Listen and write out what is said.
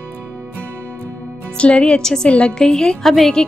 Slurry अच्छे से लग गई है। अब एक एक